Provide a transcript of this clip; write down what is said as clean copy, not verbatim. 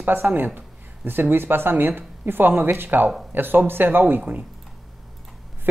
Espaçamento. Distribuir espaçamento de forma vertical. É só observar o ícone.